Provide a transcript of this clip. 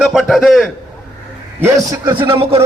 பட்டது. இயேசு கிறிஸ்து நமக்கு ஒரு